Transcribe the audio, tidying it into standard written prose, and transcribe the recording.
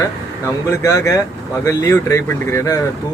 நான் உங்களுக்காக பகல்லையும் ட்ரை பண்ணிட்டுக்கிறேன். ஏன்னா